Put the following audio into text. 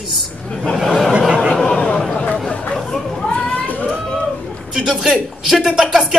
Tu devrais jeter ta casquette.